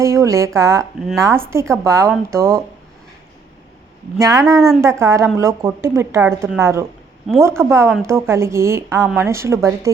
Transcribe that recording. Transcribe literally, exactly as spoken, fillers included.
లేక నాస్తిక భావంతో జ్ఞానాంధకారంలో కొట్టుమిట్టాడుతున్నారు. మూర్ఖభావంతో కలిగి ఆ మనుషులు బరి.